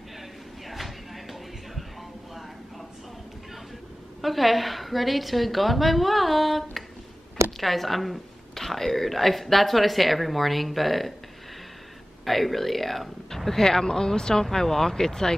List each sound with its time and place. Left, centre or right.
0.7 s a sound: centre
4.2 s a woman's voice: centre
12.3 s speech: centre
13.5 s speech: centre